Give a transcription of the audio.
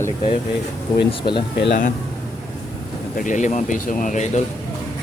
Balik tayo kay coins pala. Kailangan. Tagli 5 piso mga ka-idol.